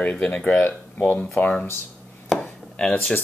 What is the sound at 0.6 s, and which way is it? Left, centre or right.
Speech, left.